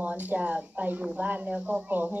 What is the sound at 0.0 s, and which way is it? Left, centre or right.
Speech, centre.